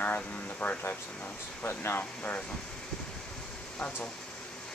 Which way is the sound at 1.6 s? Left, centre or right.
Left.